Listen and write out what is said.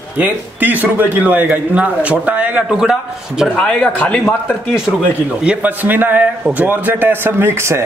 ये 30 रुपए किलो आएगा, इतना छोटा आएगा टुकड़ा पर आएगा खाली मात्र 30 रुपए किलो। ये पश्मीना है, जॉर्जेट है, सब मिक्स है।